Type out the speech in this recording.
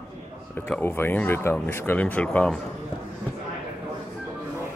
את העובעים ואת המשקלים של פעם.